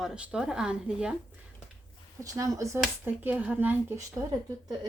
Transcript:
Штори Англія. Почнемо з ось таких гарненьких штори. Тут